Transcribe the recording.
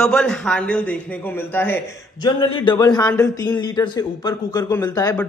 Double handle देखने को मिलता है। Generally double handle 3 litre से ऊपर कुकर को मिलता है, बट